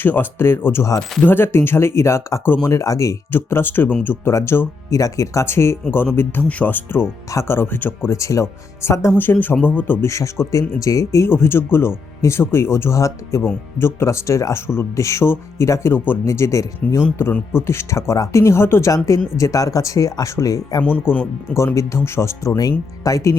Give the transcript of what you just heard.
অস্ত্রের অজুহাত। 2003 সালে ইরাক আক্রমণের আগে যুক্তরাষ্ট্র এবং যুক্তরাজ্য ইরাকের কাছে গণবিধ্বংসী অস্ত্র থাকার অভিযোগ করেছিল। সাদ্দাম হোসেন সম্ভবত বিশ্বাস করতেন যে এই অভিযোগগুলো নিছকই অজুহাত এবং যুক্তরাষ্ট্রের আসল উদ্দেশ্য ইরাকের উপর নিজেদের নিয়ন্ত্রণ প্রতিষ্ঠা করা। তিনি হয়তো জানতেন যে তার কাছে আসলে এমন কোনো গণবিধ্বংসী অস্ত্র নেই, তাই তিনি